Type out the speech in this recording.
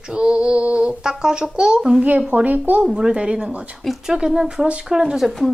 쭉 닦아주고 변기에 버리고 물을 내리는 거죠. 이쪽에는 브러쉬 클렌저 제품.